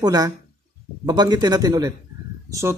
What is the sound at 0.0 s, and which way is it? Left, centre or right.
Speech, centre.